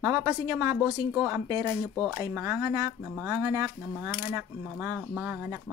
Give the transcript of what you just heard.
Mapapansin nyo mga bossing ko, ang pera nyo po ay manganganak, ng manganganak, ng manganganak, manganganak,